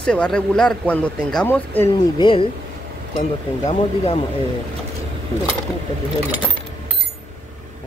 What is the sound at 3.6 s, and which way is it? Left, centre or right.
Speech, left.